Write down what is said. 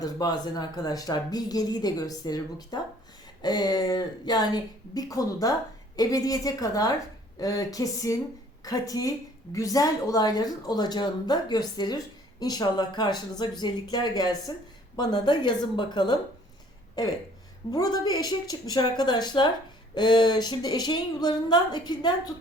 Bazen arkadaşlar. Bilgeliği de gösterir bu kitap. Yani bir konuda ebediyete kadar kesin, kati, güzel olayların olacağını da gösterir. İnşallah karşınıza güzellikler gelsin. Bana da yazın bakalım. Evet. Burada bir eşek çıkmış arkadaşlar. Şimdi eşeğin yularından ipinden tut.